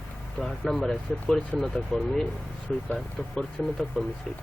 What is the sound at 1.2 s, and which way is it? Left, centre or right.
Speech, centre.